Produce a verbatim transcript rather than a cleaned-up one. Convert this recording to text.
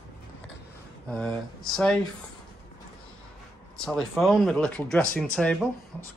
Uh, safe, telephone with a little dressing table. That's